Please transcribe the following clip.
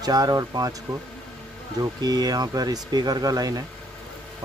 4 और 5 को, जो कि यहाँ पर स्पीकर का लाइन है।